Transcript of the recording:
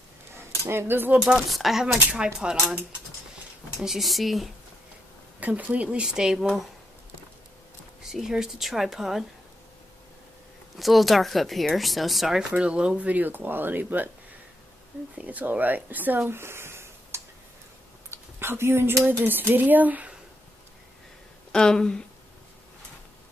And those little bumps, I have my tripod on. As you see, completely stable. See, here's the tripod. It's a little dark up here, so sorry for the low video quality, but I think it's alright. So, hope you enjoyed this video.